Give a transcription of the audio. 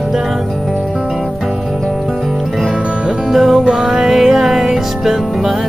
Done. Don't know why I spent my